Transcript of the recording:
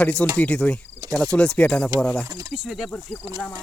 चूल पेटीतोय, त्याला चुलच पेटा ना पोराला. पिशवी द्या बरं फेकून लांब.